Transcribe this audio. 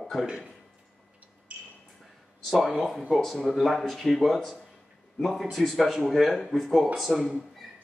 Coding. Starting off, we've got some of the language keywords. Nothing too special here. We've got some